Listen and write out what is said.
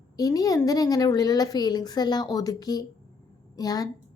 ഇനി എന്തിനെങ്ങനെ ഉള്ളിലുള്ള ഫീലിങ്സ് എല്ലാം ഒതുക്കി ഞാൻ?